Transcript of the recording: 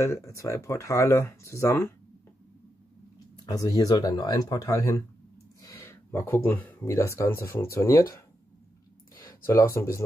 Zwei Portale zusammen. Also hier soll dann nur ein Portal hin. Mal gucken, wie das Ganze funktioniert. Soll auch so ein bisschen